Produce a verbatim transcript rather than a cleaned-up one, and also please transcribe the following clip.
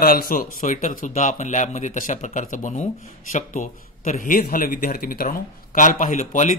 Also sweater सुद्धा आपण लॅबमध्ये तशा प्रकारचं बनवू शकतो. तर हे झालं विद्यार्थी मित्रांनो, काल पाहिलं पॉली.